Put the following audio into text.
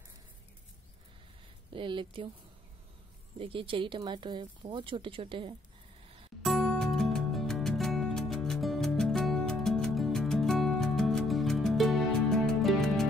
ले लेती हूँ। देखिए चेरी टमाटो है, बहुत छोटे छोटे हैं।